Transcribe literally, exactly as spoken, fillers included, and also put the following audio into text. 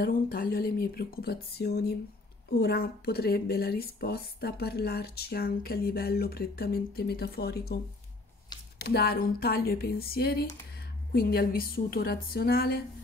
Dare un taglio alle mie preoccupazioni. Ora potrebbe la risposta parlarci anche a livello prettamente metaforico. Dare un taglio ai pensieri, quindi al vissuto razionale.